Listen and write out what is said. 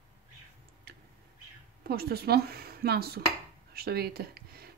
Pošto smo masu, što vidite,